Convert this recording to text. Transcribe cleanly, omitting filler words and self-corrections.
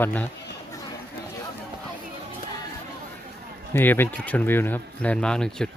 นะ นี่ก็เป็นจุดชมวิวนะครับแลนด์มาร์คหนึ่งจุด